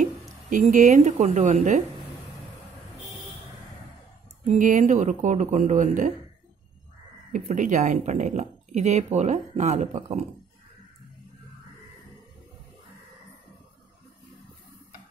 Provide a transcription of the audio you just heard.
இங்கேருந்து கொண்டு வந்து இங்கேருந்து ஒரு கோடு கொண்டு வந்து இப்படி ஜாயின் பண்ணிடலாம். இதே போல் 4 பக்கமும்.